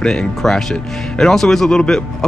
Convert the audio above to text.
It and crash it. It also is a little bit